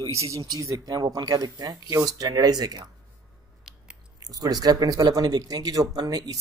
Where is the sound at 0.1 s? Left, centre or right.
Right.